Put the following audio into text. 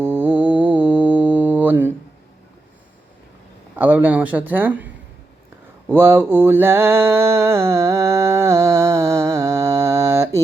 আবার বলেন আমার সাথে, ওয়া।